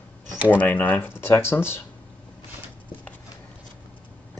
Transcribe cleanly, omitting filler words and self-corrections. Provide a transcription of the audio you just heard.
499 for the Texans.